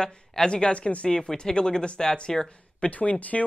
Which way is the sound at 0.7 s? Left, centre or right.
Left.